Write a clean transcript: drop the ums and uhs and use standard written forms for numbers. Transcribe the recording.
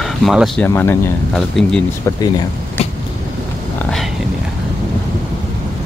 Males ya manennya kalau tinggi ini seperti ini ya. Nah, ini ya.